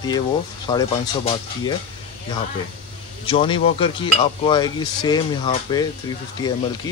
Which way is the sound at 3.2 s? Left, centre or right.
Centre.